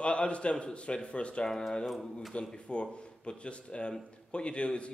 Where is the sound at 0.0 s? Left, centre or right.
Left.